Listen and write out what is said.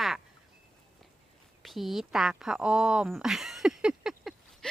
ผีตากผ้าอ้อม